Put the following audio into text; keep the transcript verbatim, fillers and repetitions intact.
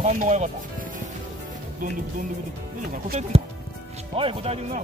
反応が良かった。どんどくどんどくどん。大丈夫かな、こっち開いてるな。はい、こっち開いてるな。